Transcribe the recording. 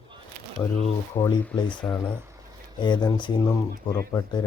ഒരു ഹോളി പ്ലേസാണ്. ഏതൻസിൽ നിന്നും പുറപ്പെട്ട്.